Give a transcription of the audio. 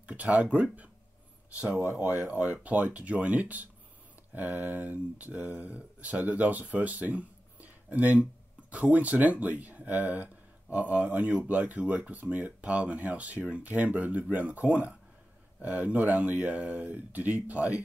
guitar group, so I applied to join it, and so that was the first thing. And then coincidentally, I knew a bloke who worked with me at Parliament House here in Canberra who lived around the corner. Not only did he play,